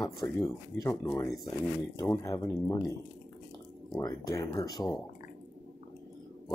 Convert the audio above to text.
Not for you. You don't know anything, and you don't have any money. Why, damn her soul.